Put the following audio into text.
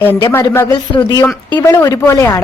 എന്റെ മരുമകൾ ശ്രുതിയും ഇവളും ഒരുപോലെയാണ്.